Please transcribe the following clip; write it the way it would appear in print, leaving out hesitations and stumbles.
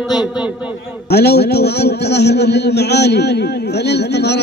علوت وأنت أهل للمعالي فنلت.